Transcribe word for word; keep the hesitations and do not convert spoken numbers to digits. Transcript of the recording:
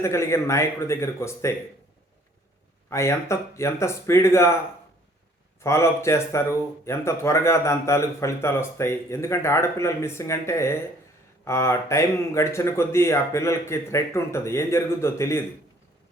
కలిగిన నాయకుడి దగ్గరికి వస్తే ఆ ఎంత ఎంత స్పీడ్గా ఫాలోఅప్ చేస్తారు, ఎంత త్వరగా దాని తాలూకు ఫలితాలు వస్తాయి. ఎందుకంటే ఆడపిల్లలు మిస్సింగ్ అంటే ఆ టైం గడిచిన కొద్దీ ఆ పిల్లలకి థ్రెట్ ఉంటుంది, ఏం జరుగుద్దో తెలియదు.